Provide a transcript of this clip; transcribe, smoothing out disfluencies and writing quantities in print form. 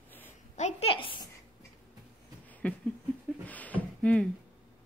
Like this.